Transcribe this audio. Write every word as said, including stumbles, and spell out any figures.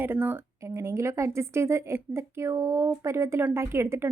ആയിരുന്നു. എങ്ങനെയെങ്കിലുമൊക്കെ അഡ്ജസ്റ്റ് ചെയ്ത് എന്തൊക്കെയോ പരുവത്തിലുണ്ടാക്കി എടുത്തിട്ടുണ്ട്.